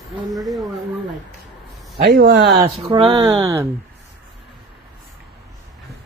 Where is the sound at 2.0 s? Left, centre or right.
Right.